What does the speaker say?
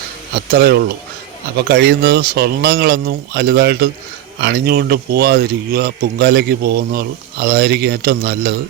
അത്രയേ ഉള്ളൂ. അപ്പോൾ കഴിയുന്നത് സ്വർണ്ണങ്ങളൊന്നും വലുതായിട്ട് അണിഞ്ഞുകൊണ്ട് പോവാതിരിക്കുക. പൊങ്കാലയ്ക്ക് പോകുന്നവർ അതായിരിക്കും ഏറ്റവും നല്ലത്.